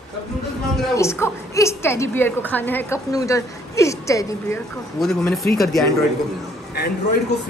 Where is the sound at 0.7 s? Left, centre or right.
Centre.